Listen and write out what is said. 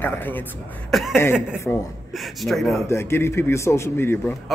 Got a pen too. And you perform. Straight up. With that. Give these people your social media, bro.